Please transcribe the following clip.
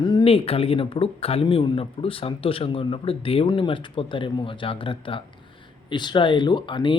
అన్నీ కలిగినప్పుడు, కలిమి ఉన్నప్పుడు, సంతోషంగా ఉన్నప్పుడు దేవుణ్ణి మర్చిపోతారేమో, జాగ్రత్త. ఇశ్రాయేలు.